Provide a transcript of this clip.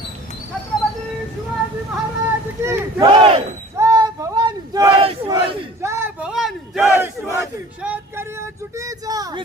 छत्रपती शिवाजी महाराज की जय! जय भवानी! जय शिवाजी! जय भवानी! जय शिवाजी! शेतकरी एकजुटीचा.